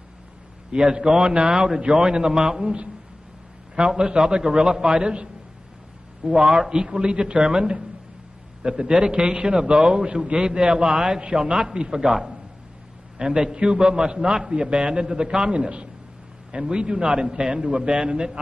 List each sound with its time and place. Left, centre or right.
0.7 s a man's voice: right
1.2 s a man's voice: right
3.7 s a man's voice: right
12.1 s a man's voice: centre
13.2 s a man's voice: right